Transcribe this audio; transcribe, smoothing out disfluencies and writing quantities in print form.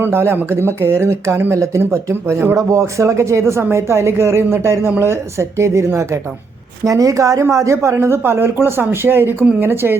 ഉണ്ടാവില്ല. നമുക്ക് ഇതിന്മേൽ കയറി നിൽക്കാനും എല്ലാത്തിനും പറ്റും. ഇവിടെ ബോക്സുകളൊക്കെ ചെയ്ത സമയത്ത് അതിൽ കയറി നിന്നിട്ടായിരുന്നു നമ്മൾ സെറ്റ് ചെയ്തിരുന്നത് കേട്ടോ. ഞാൻ ഈ കാര്യം ആദ്യം പറയുന്നത് പലർക്കുള്ള സംശയമായിരിക്കും, ഇങ്ങനെ ചെയ്ത്.